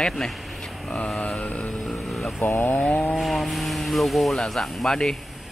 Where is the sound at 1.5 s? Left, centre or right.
Left.